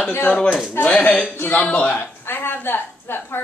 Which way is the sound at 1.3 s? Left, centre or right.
Left.